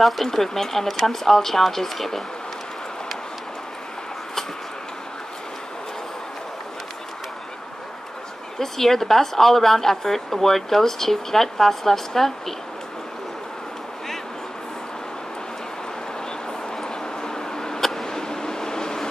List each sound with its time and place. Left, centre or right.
0.0 s a woman's voice: centre
8.5 s a woman's voice: centre
16.8 s vehicle: left